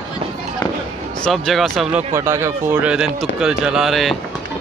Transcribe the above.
सब जगह सब लोग पटाखे फोड़ रहे, then तुक्कल जला रहे।